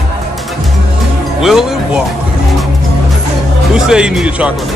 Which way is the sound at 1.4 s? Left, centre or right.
Centre.